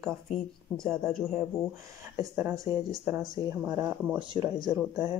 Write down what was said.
काफ़ी ज़्यादा जो है वो इस तरह से है जिस तरह से हमारा मॉइस्चराइज़र होता है।